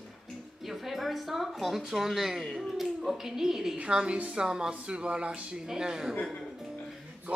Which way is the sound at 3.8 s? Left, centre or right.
Right.